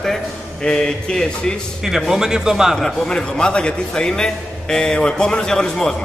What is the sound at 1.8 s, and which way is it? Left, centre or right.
Speech, centre.